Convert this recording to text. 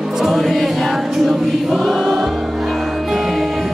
Orella yo vivo.